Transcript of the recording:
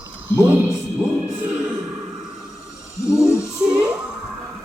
뭉치 뭉치. 뭉치?